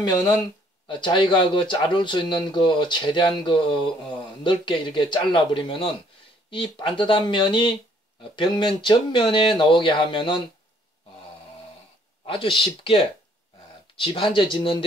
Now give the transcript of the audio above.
면은 자기가 그 자를 수 있는 그 최대한 넓게 이렇게 잘라 버리면은 이 반듯한 면이 벽면 전면에 나오게 하면은 아주 쉽게 집 한 채 짓는.